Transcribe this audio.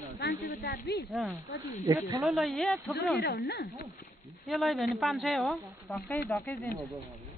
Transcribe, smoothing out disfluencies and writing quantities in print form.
500को 4 पिस? कति हुन्छ? यो ठुलो लै, ए थुप्रो हुन्छ। जोखेर हुन्न? यो लैयो भने 500 हो, धक्कै धक्कै दिन्छ।